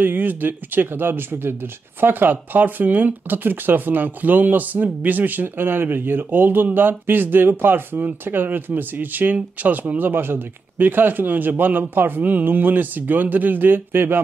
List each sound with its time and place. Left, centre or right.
0.0 s speech: right